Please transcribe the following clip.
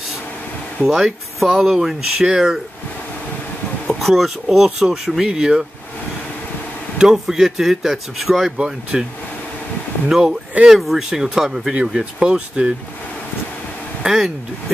Like, follow, and share across all social media. Don't forget to hit that subscribe button to know every single time a video gets posted. And